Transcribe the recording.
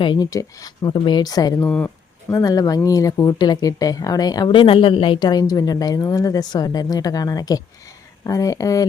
കഴിഞ്ഞിട്ട് നമുക്ക് ബേഡ്സ് ആയിരുന്നു. നല്ല ഭംഗിയിലെ കൂട്ടിലൊക്കെ ഇട്ടേ. അവിടെ നല്ല ലൈറ്റ് അറേഞ്ച്മെൻറ്റ് ഉണ്ടായിരുന്നു. നല്ല രസമുണ്ടായിരുന്നു കേട്ടോ കാണാനൊക്കെ. അവരെ.